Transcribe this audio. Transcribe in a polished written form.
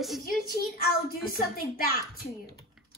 If you cheat, I'll do something bad to you.